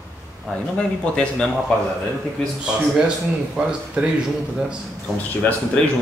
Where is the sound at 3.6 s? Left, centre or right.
Centre.